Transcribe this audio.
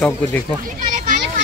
को देखो।